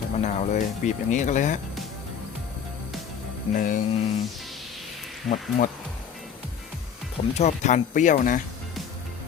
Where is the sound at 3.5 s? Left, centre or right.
Left.